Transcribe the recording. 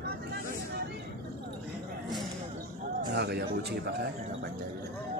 Kaya kuchi pa kaya na pandai.